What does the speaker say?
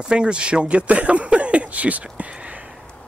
Fingers if she don't get them. She's.